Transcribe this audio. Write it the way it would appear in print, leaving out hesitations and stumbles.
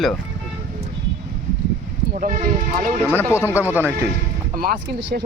মোটামুটি ভালো উঠেছে, মানে প্রথমকার মতো অনেকটাই। মাছ কিন্তু শেষ।